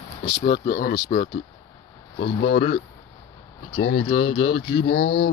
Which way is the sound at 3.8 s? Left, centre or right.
Left.